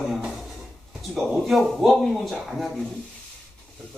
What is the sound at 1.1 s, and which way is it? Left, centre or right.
A man's voice, centre.